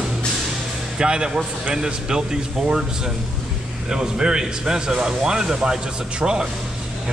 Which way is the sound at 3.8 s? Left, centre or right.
Centre.